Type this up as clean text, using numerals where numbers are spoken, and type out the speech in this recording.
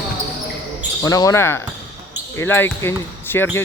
Unang-una, i-like and share nyo.